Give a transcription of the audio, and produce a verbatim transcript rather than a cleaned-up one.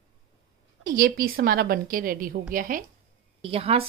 ये पीस हमारा बनके रेडी हो गया है। यहाँ से।